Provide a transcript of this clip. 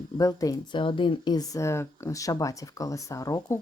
Белтейн – це один із шабатів колеса року.